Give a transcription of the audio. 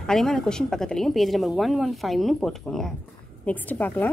அதே மாதிரி அந்த கொஷின் பக்கத்துலையும் பேஜ் நம்பர் 115ன்னு போட்டுக்கோங்க. நெக்ஸ்ட் பார்க்கலாம்.